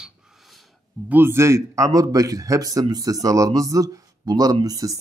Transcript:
Bu Zeyd, Amr, Bekir hepsi müstesnalarımızdır. Bunlar müstesna.